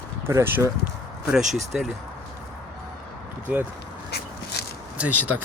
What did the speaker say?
Першої стелі. Тут LED. Це ще так.